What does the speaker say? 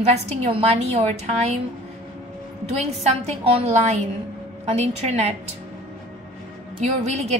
Investing your money or time doing something online, on the internet, you're really getting